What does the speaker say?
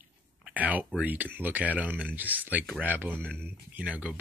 out where you can look at them and just like grab them and, you know, go.